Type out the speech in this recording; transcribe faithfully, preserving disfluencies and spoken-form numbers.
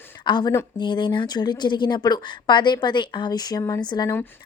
అవును, ఏదైనా చెడు జరిగినప్పుడు పదే పదే ఆ విషయం మనసులను.